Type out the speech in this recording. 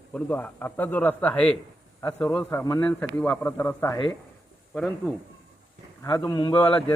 परंतु आता जो रस्ता आहे हा सर्वसामान्यांसाठी वापराचा रस्ता आहे, परंतु हा जो मुंबईवाला.